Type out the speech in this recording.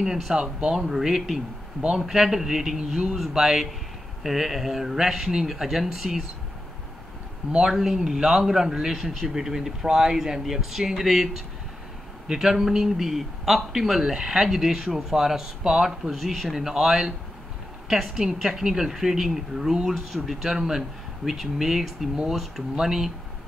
Of bond rating, bond credit rating used by rationing agencies, modeling long run relationship between the price and the exchange rate, determining the optimal hedge ratio for a spot position in oil, testing technical trading rules to determine which makes the most money.